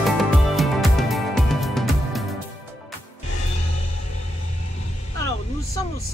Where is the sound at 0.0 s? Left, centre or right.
Centre.